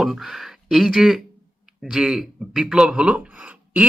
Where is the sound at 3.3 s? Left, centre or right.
Right.